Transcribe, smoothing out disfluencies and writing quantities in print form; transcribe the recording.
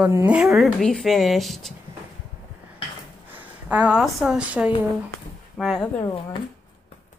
Will never be finished. I'll also show you my other one.